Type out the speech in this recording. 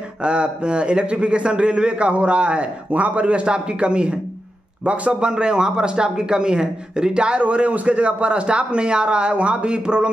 Electrification railway का हो रहा है, वहाँ पर भी स्टाफ की कमी है। वर्कशॉप बन रहे हैं, वहाँ पर स्टाफ की कमी है। रिटायर हो रहे हैं, उसके जगह पर स्टाफ नहीं आ रहा है, वहाँ भी प्रॉब्लम।